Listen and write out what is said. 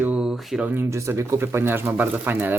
Hero Ninja sobie kupię, ponieważ ma bardzo fajne.